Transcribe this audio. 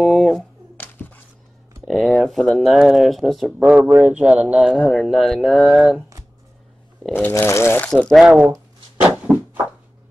And for the Niners, Mr. Burbridge out of 999. And that wraps up that one.